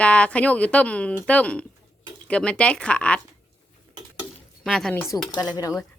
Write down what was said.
กะขยโยกอยู่เติมเติม เกือบมันใจขาด มาทางนี้สุกกันเลยพี่น้องเอ้ย